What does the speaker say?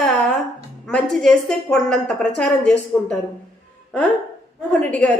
మంచి చేస్తే కొండంత ప్రచారం చేసుకుంటారు. మోహన్ రెడ్డి గారు.